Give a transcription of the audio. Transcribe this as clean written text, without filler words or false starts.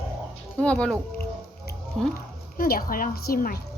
นัวบ่ลูก หืม เดี๋ยวขอลองชิมใหม่